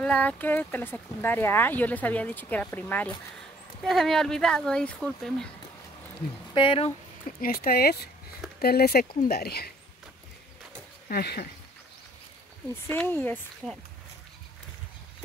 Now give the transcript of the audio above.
La que telesecundaria, yo les había dicho que era primaria. Ya se me ha olvidado, discúlpenme. Pero esta es telesecundaria. Ajá. Y sí,.